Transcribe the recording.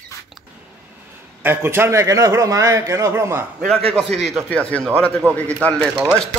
Escuchadme, que no es broma, ¿eh? Que no es broma. Mira qué cocidito estoy haciendo. Ahora tengo que quitarle todo esto.